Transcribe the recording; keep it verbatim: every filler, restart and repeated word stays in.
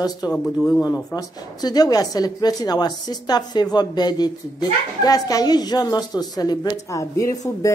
To Obodo, one of us. Today we are celebrating our sister Favor birthday today. Guys, can you join us to celebrate our beautiful birthday?